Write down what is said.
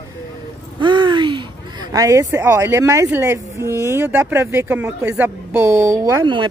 Ai, aí esse, ó, ele é mais levinho, dá pra ver que é uma coisa boa, não é.